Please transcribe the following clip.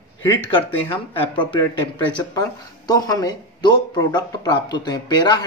Heat करते हैं हम अप्रोप्रिएट टेम्परेचर पर, तो हमें दो प्रोडक्ट प्राप्त होते हैं, पैरा।